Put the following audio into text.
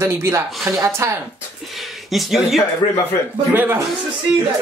Then he'd be like, can you add time? You rate my friend. But you to see that.